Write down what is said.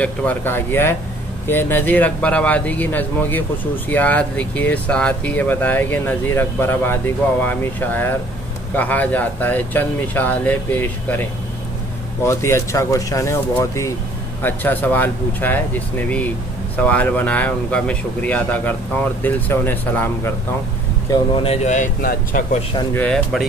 Work आ गया है कि नज़ीर अकबराबादी की नज़मों की खुसूसियात लिखिए। साथ ही ये बताया कि नज़ीर अकबराबादी को अवामी शायर कहा जाता है, चंद मिसालें पेश करें। बहुत ही अच्छा क्वेश्चन है और बहुत ही अच्छा सवाल पूछा है। जिसने भी सवाल बनाया उनका मैं शुक्रिया अदा करता हूँ और दिल से उन्हें सलाम करता हूँ कि उन्होंने जो है इतना अच्छा क्वेश्चन जो है बड़ी।